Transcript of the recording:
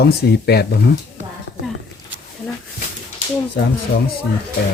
248บ่ฮะ จ้ะ 3248